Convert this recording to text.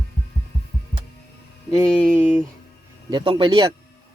เดี๋ยวต้องไปเรียก